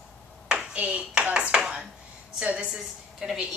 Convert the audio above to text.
8 plus 1. So this is going to be